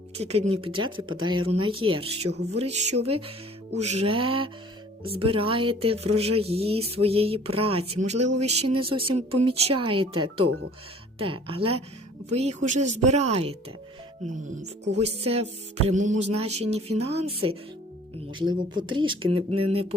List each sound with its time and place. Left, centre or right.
0.2 s speech: right
2.3 s music: right
2.6 s speech: right
14.9 s speech: right